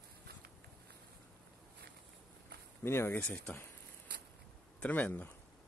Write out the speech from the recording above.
Miren lo que es esto. Tremendo.